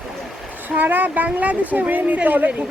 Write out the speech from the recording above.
সারা বাংলাদেশে home delivery.